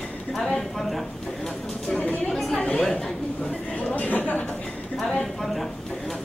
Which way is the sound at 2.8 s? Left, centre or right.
Centre.